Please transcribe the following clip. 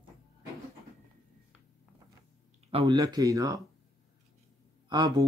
أو لا كاينه.